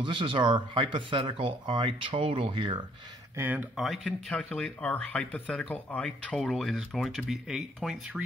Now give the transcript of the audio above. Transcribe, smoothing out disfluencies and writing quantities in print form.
This is our hypothetical I total here. And I can calculate our hypothetical I total. It is going to be 8.3.